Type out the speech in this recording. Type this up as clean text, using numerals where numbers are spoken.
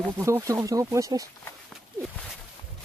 Cukup, cukup, cukup, guys, guys.